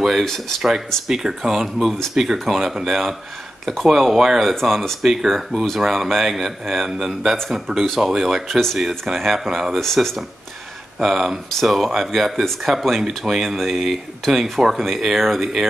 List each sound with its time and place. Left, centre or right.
0.2 s speech: centre
0.6 s speech: centre
8.5 s speech: centre
8.7 s speech: centre